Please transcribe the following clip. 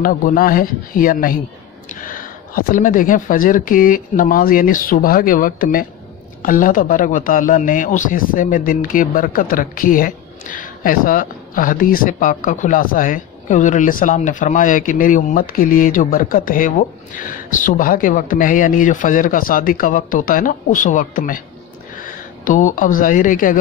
गुनाह है या नहीं। असल में देखें, फ़ज्र की नमाज़ यानी सुबह के वक्त में अल्लाह तबारक व तआला ने उस हिस्से में दिन की बरकत रखी है। ऐसा हदीस पाक का खुलासा है कि हुज़ूर अलैहिस्सलाम ने फरमाया कि मेरी उम्मत के लिए जो बरकत है वो सुबह के वक्त में है, यानी जो फ़ज्र का सादिक का वक्त होता है ना, उस वक्त में। तो अब ज़ाहिर है कि अगर